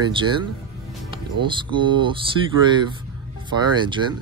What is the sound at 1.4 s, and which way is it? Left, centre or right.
Speech, centre.